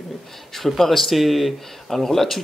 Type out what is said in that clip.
Je peux pas rester. Alors là, tu